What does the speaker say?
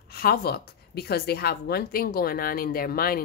havoc because they have one thing going on in their mind.